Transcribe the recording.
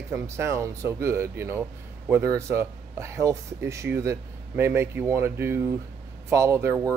Them sound so good, you know, whether it's a health issue that may make you want to follow their work.